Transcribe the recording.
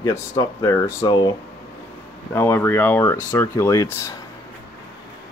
Get stuck there. So now every hour it circulates.